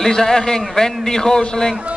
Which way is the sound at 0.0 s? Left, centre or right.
Centre.